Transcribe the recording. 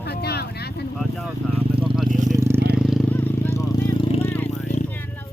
ข้าวเจ้านะท่าน ข้าวเจ้าสามแล้วก็ข้าวเหนียวหนึ่ง แล้วก็ หน่อไม้สอง